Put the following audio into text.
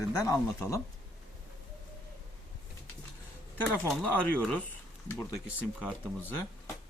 Anlatalım. Telefonla arıyoruz buradaki sim kartımızı.